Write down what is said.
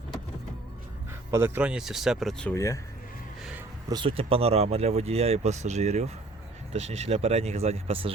По електроніці все працює. Присутня панорама для водія і пасажирів, точніше, для передніх і задніх пасажирів.